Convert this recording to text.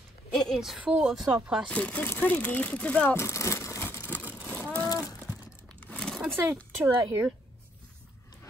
It is full of soft plastics. It's pretty deep. It's about, I'd say to right here.